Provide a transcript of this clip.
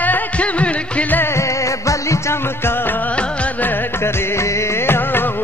کھلڻ کلي ڀلي چمڪار ڪري.